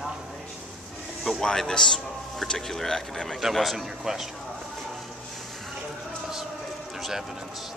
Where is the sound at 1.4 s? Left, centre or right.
Centre.